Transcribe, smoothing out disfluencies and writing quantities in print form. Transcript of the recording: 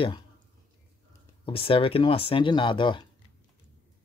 Ó. Observa que não acende nada, ó.